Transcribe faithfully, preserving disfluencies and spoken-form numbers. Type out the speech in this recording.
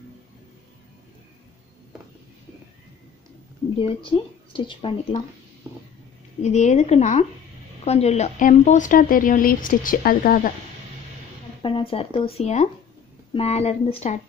இப்படி வச்சு ஸ்டிச் பண்ணிக்கலாம். இது எதுக்குன்னா கொஞ்சம் எம்போஸ்டாக தெரியும் லீஃப் ஸ்டிச், அதுக்காக. கட் பண்ண சர்தோசியை மேலேருந்து ஸ்டார்ட்.